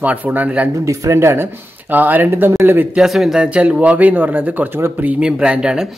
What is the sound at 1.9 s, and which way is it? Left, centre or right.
Speech, right.